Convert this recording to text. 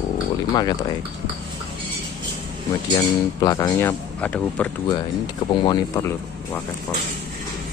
5 gitu. Kemudian belakangnya ada woofer 2, ini dikepung monitor lur, wakeh pol.